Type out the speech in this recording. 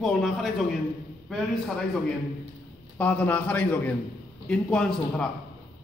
Kipawlna khat ahi zongin, parish khat ahi zongin, tatana khat ahi zongin, innkuan sung khatah.